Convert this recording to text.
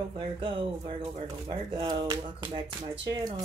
Virgo, Virgo, Virgo, Virgo. Welcome back to my channel.